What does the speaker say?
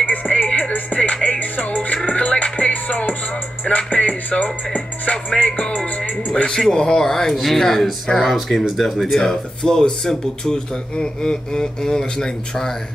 Niggas 8 hitters, take 8 souls, collect pesos, and I'm paid, so self-made goals. Like, she going hard. I ain't gonna cap. She is. Her rhyme scheme is definitely tough. The flow is simple too. It's like, like she's not even trying.